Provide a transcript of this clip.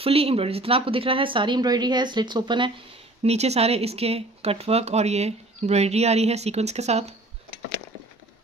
Fully embroidery, जितना आपको दिख रहा है सारी एम्ब्रॉयडरी है, स्लिट्स ओपन है, नीचे सारे इसके कटवर्क और ये एम्ब्रॉयडरी आ रही है सीक्वेंस के साथ।